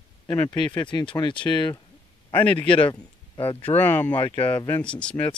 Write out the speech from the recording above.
M&P 1522. I need to get a drum like Vincent Smith's.